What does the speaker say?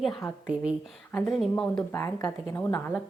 ಹಾಕ್ತೀವಿ. ಅಂದರೆ ನಿಮ್ಮ ಒಂದು ಬ್ಯಾಂಕ್ ಖಾತೆಗೆ ನಾವು 4.